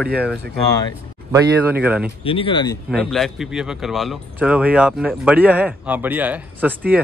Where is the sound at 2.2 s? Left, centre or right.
Centre.